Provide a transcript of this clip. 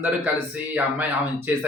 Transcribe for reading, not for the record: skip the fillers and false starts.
కలిసి ఈ అమ్మాయి ఆమె చేశారు.